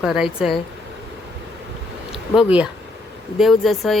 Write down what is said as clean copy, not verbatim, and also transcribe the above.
करायचं आहे. बघूया, देव जसं.